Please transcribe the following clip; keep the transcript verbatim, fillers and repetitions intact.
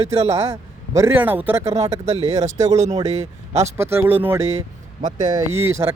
ಹೇಳ್ತೀರಲ್ಲ, ಬರ್ರಿ ಅಣ್ಣ, ಉತ್ತರ ಕರ್ನಾಟಕದಲ್ಲಿ ರಸ್ತೆಗಳು ನೋಡಿ, ಆಸ್ಪತ್ರೆಗಳು ನೋಡಿ, ಮತ್ತು ಈ.